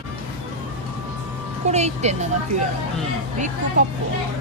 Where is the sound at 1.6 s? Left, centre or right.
Centre.